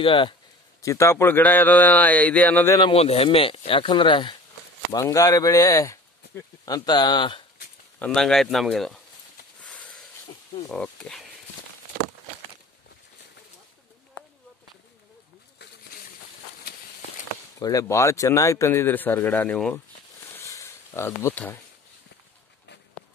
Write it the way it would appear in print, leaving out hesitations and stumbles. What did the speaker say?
ಈಗ ಚಿತ್ತಾಪುರ ಗಿಡ ಇದೆ ಅನ್ನೋದೇ ನಮಗೊಂದು ಹೆಮ್ಮೆ. ಯಾಕಂದ್ರೆ ಬಂಗಾರ ಬೆಳೆ ಅಂತ ಅಂದಂಗಾಯ್ತು ನಮಗಿದು. ಓಕೆ, ಒಳ್ಳೆ ಭಾಳ ಚೆನ್ನಾಗಿ ತಂದಿದ್ರಿ ಸರ್ ಗಿಡ ನೀವು, ಅದ್ಭುತ.